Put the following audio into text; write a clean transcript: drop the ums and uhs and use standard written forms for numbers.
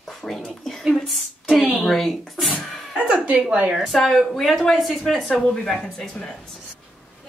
Creamy. It stinks. It reeks. That's a thick layer. So we have to wait 6 minutes, so we'll be back in 6 minutes.